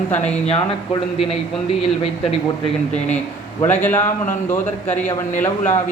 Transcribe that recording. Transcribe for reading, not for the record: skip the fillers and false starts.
தனை ஞானக் கொழுந்தினை புந்தியில் வைத்தடி போற்றுகின்றேனே. உலகெலாம் உணர்ந்தோதற்கரியவன் நிலவுலாவி.